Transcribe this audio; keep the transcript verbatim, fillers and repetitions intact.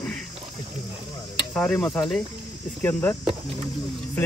सारे मसाले इसके अंदर।